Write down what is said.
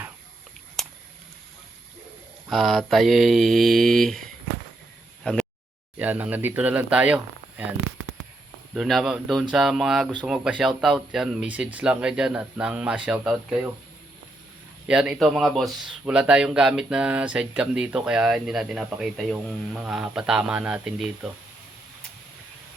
Tayo'y yan, hanggang dito na lang tayo. Yan. Doon sa mga gusto magpa-shoutout, yan, message lang kayo dyan at nang ma-shoutout kayo. Yan, ito mga boss, wala tayong gamit na side cam dito kaya hindi natin napakita yung mga patama natin dito.